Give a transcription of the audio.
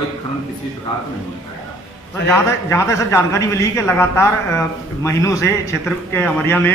खनन किसी प्रकार का नहीं होने पाएगा। सर जहाँ तक सर जानकारी मिली कि लगातार महीनों से क्षेत्र के अमरिया में।